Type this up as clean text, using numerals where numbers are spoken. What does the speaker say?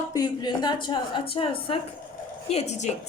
Büyüklüğünde açarsak yetecektir.